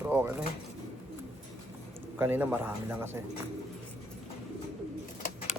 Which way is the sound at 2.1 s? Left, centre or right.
Centre.